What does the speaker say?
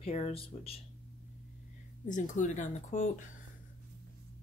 Repairs, which is included on the quote.